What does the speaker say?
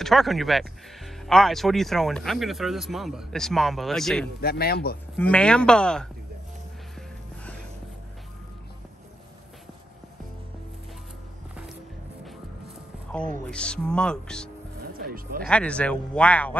The target on your back. All right, so what are you throwing? I'm going to throw this Mamba. This Mamba, let's see. That Mamba. Mamba. Holy smokes. That's how you're supposed That is a wow.